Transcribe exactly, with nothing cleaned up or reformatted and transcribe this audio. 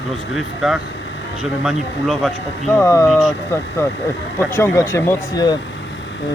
Rozgrywkach, żeby manipulować opinią publiczną. Tak, tak, tak. E, Podciągać emocje.